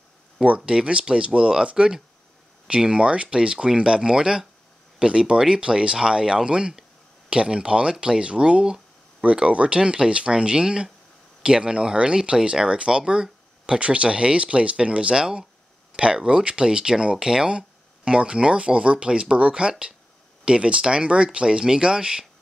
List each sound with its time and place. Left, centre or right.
0.7 s speech: right